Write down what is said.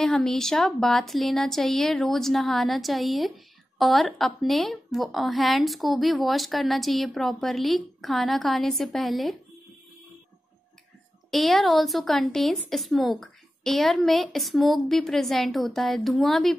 हमेशा बाथ लेना चाहिए, रोज़ नहाना चाहिए और अपने हैंड्स को भी वॉश करना चाहिए प्रॉपरली खाना खाने से पहले। Air also contains smoke. Air में स्मोक भी प्रेजेंट होता है, धुआं भी।